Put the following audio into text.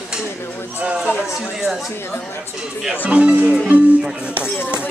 Three and a 1, 2, 3 and a 1, 2, 3 and a 1, 2, 3 and a 1, 2, 3 and a 1.